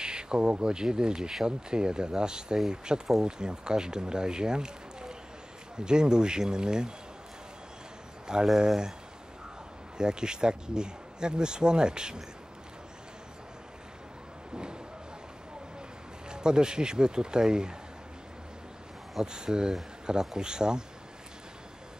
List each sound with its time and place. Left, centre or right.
0.0 s speech: right
8.5 s speech: right
9.9 s speech: right
16.3 s speech: right
19.2 s speech: right